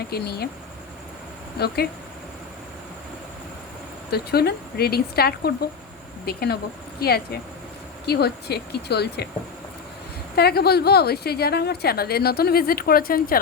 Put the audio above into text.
আপনাকে নিয়ে। ওকে, তো চলুন রিডিং স্টার্ট করব, দেখে নেব কী আছে, কি হচ্ছে, কি চলছে। তার আগে বলবো, অবশ্যই যারা আমার চ্যানেলে নতুন ভিজিট করেছেন,